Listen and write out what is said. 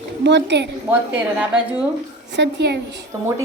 72. 72. અને આ બાજુ? 27. તો મોટી.